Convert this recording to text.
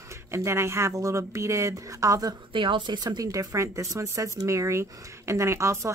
And then I have a little beaded, they all say something different. This one says Mary. And then I also